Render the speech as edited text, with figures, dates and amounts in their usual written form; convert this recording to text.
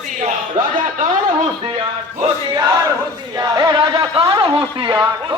রাজাকার হুঁশিয়ার, হুঁশিয়ার, হুঁশিয়ার। এ রাজাকার হুঁশিয়ার।